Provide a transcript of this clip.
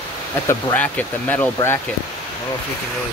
At the bracket, the metal bracket. I don't know if you can really